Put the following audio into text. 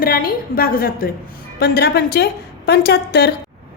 15नी भाग जातोय. 15 पंचे 75.